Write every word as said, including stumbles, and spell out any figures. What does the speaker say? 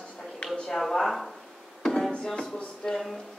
Takiego ciała. W związku z tym